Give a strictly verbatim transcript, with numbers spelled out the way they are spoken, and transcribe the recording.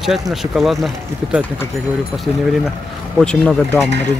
Замечательно, шоколадно и питательно, как я говорю, в последнее время. Очень много дам.